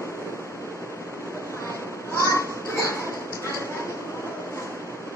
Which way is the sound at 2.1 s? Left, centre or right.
Left.